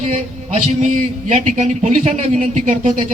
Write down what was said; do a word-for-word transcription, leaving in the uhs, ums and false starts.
अशी मी या ठिकाणी पोलिसांना विनंती करतो. त्याच्या.